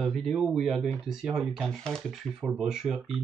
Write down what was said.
Video, we are going to see how you can track a Trifold brochure in